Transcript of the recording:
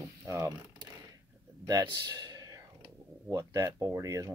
That's what that board is.